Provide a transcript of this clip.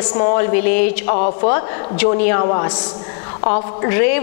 Small village of Joniawas of Rev.